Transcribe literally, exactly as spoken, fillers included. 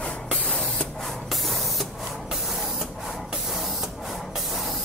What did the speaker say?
(no speech)